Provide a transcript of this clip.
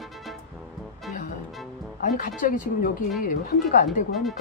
야, 아니 갑자기 지금 여기 환기가 안 되고 하니까.